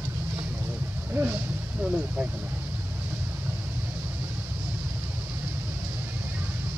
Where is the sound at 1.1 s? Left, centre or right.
Right.